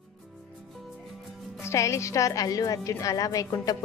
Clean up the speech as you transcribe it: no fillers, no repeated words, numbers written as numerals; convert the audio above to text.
Stylish star Allu Arjun Ala Vaikunthapuram.